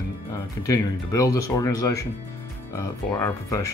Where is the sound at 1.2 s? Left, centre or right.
Left.